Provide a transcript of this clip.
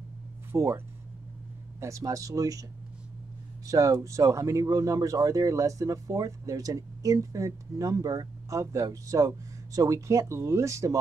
Fourth. That's my solution. So how many real numbers are there less than a fourth? There's an infinite number of those. So we can't list them